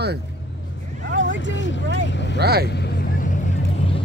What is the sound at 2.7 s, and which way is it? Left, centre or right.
Vehicle, left.